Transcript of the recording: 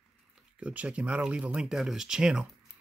Go check him out. I'll leave a link down to his channel.